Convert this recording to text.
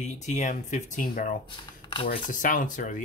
TM15 barrel, where it's a silencer. The